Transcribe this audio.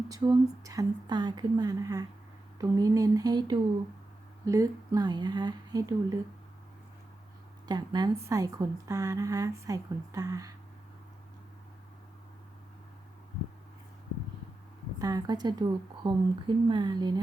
ช่วงชั้นตาขึ้นมานะคะ ตรงนี้เน้นให้ดู ลึกหน่อยนะคะ ให้ดูลึก จากนั้นใส่ขนตานะคะ ใส่ขนตา ตาก็จะดูคมขึ้นมาเลยนะ